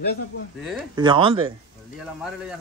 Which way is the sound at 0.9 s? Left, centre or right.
Centre.